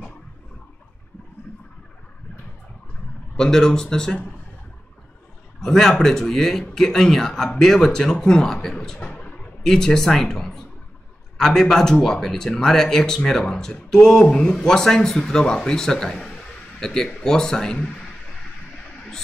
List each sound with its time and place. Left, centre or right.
3.3 s speech: centre
5.6 s speech: centre
9.0 s a sound: left
9.6 s speech: centre